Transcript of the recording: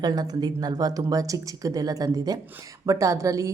ತಂದಿದ್ನಲ್ವ, ತುಂಬ ಚಿಕ್ಕ ಚಿಕ್ಕದೆಲ್ಲ ತಂದಿದ್ದೆ. ಬಟ್ ಅದರಲ್ಲಿ.